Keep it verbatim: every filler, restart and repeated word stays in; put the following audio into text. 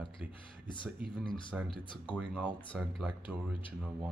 It's an evening scent, it's a going out scent like the original one.